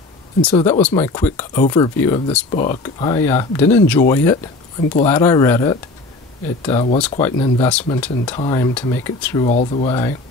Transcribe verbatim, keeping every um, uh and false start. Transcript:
And so that was my quick overview of this book. I uh, did enjoy it. I'm glad I read it. It uh, was quite an investment in time to make it through all the way.